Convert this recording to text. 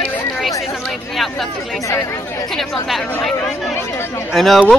Within the races and laid me out perfectly, so it couldn't have gone better really. And what